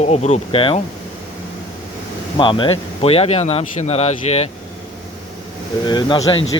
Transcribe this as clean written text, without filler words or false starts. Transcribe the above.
Obróbkę mamy. Pojawia nam się na razie narzędzie,